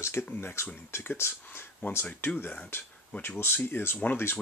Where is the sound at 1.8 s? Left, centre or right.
Left.